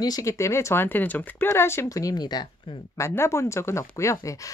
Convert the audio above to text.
분이시기 때문에 저한테는 좀 특별하신 분입니다. 만나본 적은 없고요. 네.